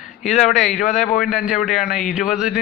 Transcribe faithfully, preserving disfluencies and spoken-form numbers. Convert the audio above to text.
ഇതെവിടെ? ഇരുപത് പോയിൻറ്റ് അഞ്ച് എവിടെയാണ്? ഇരുപതിന്.